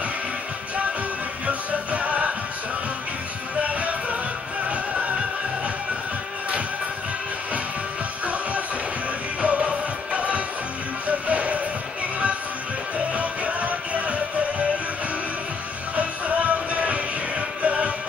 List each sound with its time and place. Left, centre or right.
1.4 s music: right
3.6 s music: right
9.4 s music: right
13.1 s music: right
16.0 s music: right